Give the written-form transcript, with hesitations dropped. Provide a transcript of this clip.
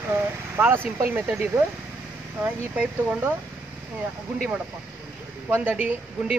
ಭಾಳ simple method ಇದು. ಈ ಪೈಪ್ ತೊಗೊಂಡು ಗುಂಡಿ ಮಾಡಪ್ಪ, 1 ಅಡಿ ಗುಂಡಿ.